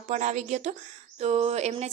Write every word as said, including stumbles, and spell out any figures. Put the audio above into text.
પણ આવી ગયો હતો. તો એમને.